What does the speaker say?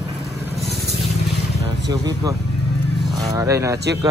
Siêu VIP luôn. Đây là chiếc.